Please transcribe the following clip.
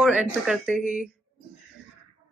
और एंटर करते ही।